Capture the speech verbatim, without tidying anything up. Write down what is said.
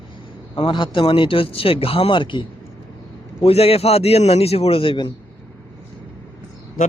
আমার হাতে মানে এটা হচ্ছে ঘাম আর কি। ওই জায়গায় পা দিয়েন না, নিচে পড়ে যাবেন।